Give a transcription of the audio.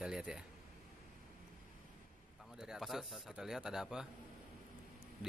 Kita lihat ya. Pertama dari atas kita lihat ada apa. Di